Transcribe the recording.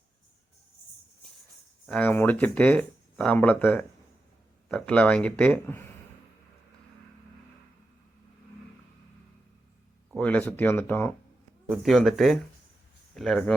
நாங்கள் முடிச்சுட்டு தாம்பழத்தை தட்டில் வாங்கிட்டு கோயிலை சுற்றி வந்துட்டோம். சுற்றி வந்துட்டு எல்லாருக்கும்.